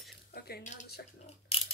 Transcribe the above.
Okay, now the second round.